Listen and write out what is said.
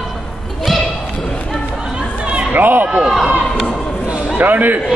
Bra boll! Kör nu!